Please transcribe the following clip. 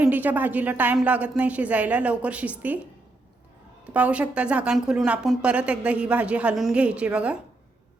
भेंडीच्या भाजीला टाईम लागत नाही शिजायला, लवकर शिजती. पाहू शकता, झाकण खोलून आपण परत एकदा ही भाजी हलवून घ्यायची बघा.